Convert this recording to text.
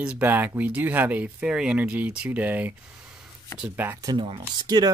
Is back. We do have a fairy energy today, which is back to normal. Skiddo,